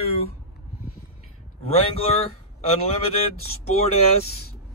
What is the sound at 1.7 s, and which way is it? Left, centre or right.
Speech, left.